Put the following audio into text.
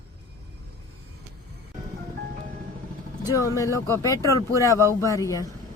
જો અમે લોકો પેટ્રોલ પુરાવા ઉભા રહ્યા.